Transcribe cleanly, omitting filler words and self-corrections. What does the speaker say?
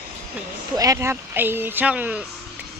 ผู้แอดครับไอช่อง